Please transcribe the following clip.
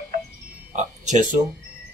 Ĉesu.